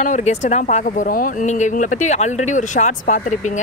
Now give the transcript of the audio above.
ஒரு கெஸ்ட்டை தான் பார்க்க போகிறோம். நீங்கள் இவங்களை பற்றி ஆல்ரெடி ஒரு ஷார்ட்ஸ் பார்த்துருப்பீங்க.